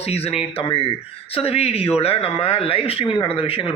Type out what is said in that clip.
Season 8 Tamil. So இந்த வீடியோவில் நம்ம லைவ் ஸ்ட்ரீமிங் நடந்த விஷயங்கள்.